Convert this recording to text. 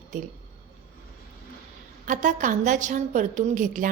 आता कांदा छान परतून घेतल्या.